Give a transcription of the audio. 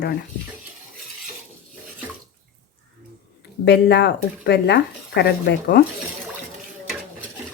ಬೆಲ್ಲ ಉಪ್ಪೆಲ್ಲ ಕರಗಬೇಕು.